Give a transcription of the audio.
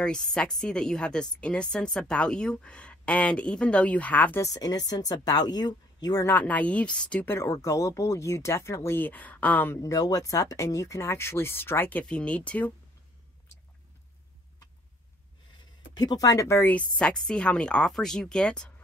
Very sexy that you have this innocence about you. And even though you have this innocence about you, you are not naive, stupid, or gullible. You definitely know what's up, and you can actually strike if you need to. People find it very sexy how many offers you get.